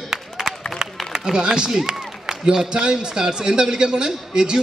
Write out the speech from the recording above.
അപ്പൊ Ashley, your time starts. എന്താ വിളിക്കാൻ പോണേ? എജ്യു.